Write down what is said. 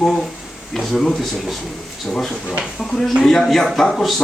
І звернутися до суду. Це ваше право. Окружний І я також.